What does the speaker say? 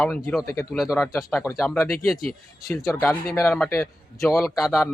Zero থেকে তুলে ধরার চেষ্টা করেছি। আমরা দেখিয়েছি শিলচর গান্ধী মেলার মাঠে জল কাদা।